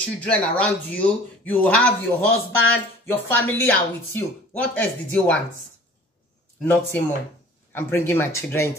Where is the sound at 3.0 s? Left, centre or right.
Centre.